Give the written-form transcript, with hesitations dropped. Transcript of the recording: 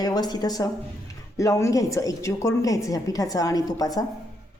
व्यवस्थित असं लावून घ्यायचं, एकजीव करून घ्यायचं ह्या पिठाचा आणि तुपाचा.